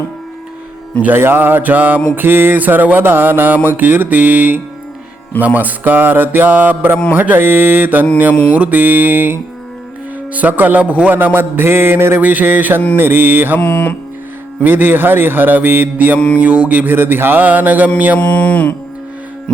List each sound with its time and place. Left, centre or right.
1.0 s mantra: right
8.3 s speech: left
8.5 s mantra: right
12.2 s mantra: right
13.6 s speech: left
14.6 s mantra: right
16.1 s speech: centre
16.4 s mantra: right
18.2 s speech: left